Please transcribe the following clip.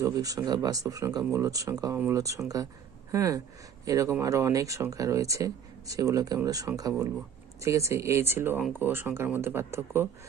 যৌগিক সংখ্যা, বাস্তব সংখ্যা, মূলদ সংখ্যা, অমূলদ সংখ্যা, হ্যাঁ, এরকম আরো অনেক সংখ্যা রয়েছে, সেগুলোকে আমরা সংখ্যা বলবো। ঠিক আছে, এই ছিল অঙ্ক ও সংখ্যার মধ্যে পার্থক্য।